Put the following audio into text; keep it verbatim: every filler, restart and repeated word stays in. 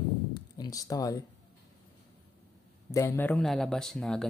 Install. Then, merong lalabas na.